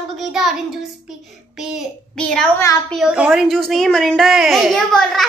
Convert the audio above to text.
Orange juice P रहा हूँ मैं, आप पियोगे? ऑरेंज जूस नहीं है, मरिंडा है। मैं ये बोल रहा।